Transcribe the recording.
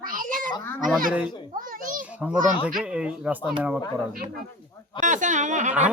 আমাদের এই সংগঠন থেকে এই রাস্তা মেরামত করার জন্য।